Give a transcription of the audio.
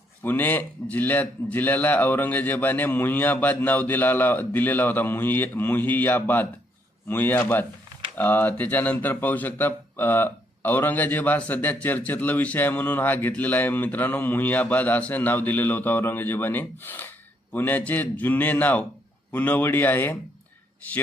पुणे जिल्ह्याला औरंगजेबाने मुहियाबाद नाव दिलेला होता. मुहियाबाद, मुहियाबाद. त्याच्यानंतर पाहू शकता, औरंगजेब हा सध्या चर्चेतला विषय आहे म्हणून हा घेतलेला आहे मित्रांनो. मुहियाबाद असं नाव दिलेलं होतं औरंगजेबाने. पुण्याचे जुने नाव पुनवडी आहे.